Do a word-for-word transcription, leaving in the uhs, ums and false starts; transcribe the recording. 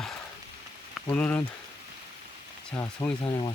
오늘은 자, 성이산에 왔.